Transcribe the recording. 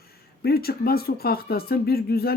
Bir çıkmaz sokaktasın, bir güzel.